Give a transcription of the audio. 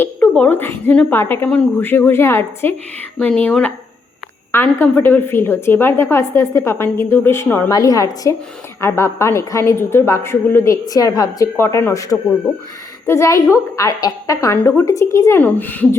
একটু বড়, তাই জন্য পাটা কেমন ঘষে ঘষে হাঁটছে, মানে ওর আনকমফোর্টেবল ফিল হচ্ছে। এবার দেখো আস্তে আস্তে পাপান কিন্তু বেশ নর্মালি হাঁটছে। আর বাপ্পান এখানে জুতোর বাক্সগুলো দেখছে আর ভাবছে কটা নষ্ট করব। তো যাই হোক, আর একটা কাণ্ড ঘটেছে কি জানো?